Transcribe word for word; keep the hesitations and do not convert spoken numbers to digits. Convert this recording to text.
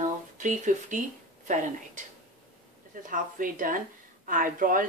three fifty Fahrenheit. This is halfway done. I broiled.